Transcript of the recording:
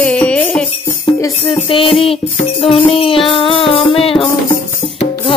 इस तेरी दुनिया में हम।